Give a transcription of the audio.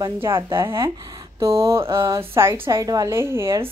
बन जाता है तो साइड साइड वाले हेयर्स।